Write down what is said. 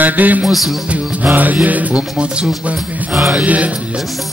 Adé Mùsùlùmí o. Ayé. Ọmọ tó gbàgbé. Ayé. Yes.